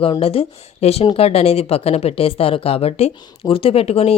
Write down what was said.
ఉండదు. Ration card అనేది పక్కన పెట్టేస్తారు. కాబట్టి గుర్తుపెట్టుకొని.